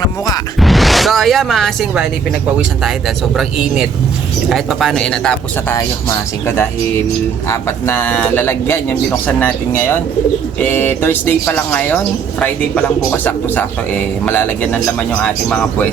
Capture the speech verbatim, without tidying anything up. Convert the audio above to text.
Ng mukha. So ayan mga asing, bali pinagpawisan tayo dahil sobrang init. Kahit papano eh natapos na tayo mga asing ko dahil apat na lalagyan yung binuksan natin ngayon. Eh Thursday pa lang ngayon, Friday pa lang bukas, sakto-sakto eh malalagyan ng laman yung ating mga pwesto.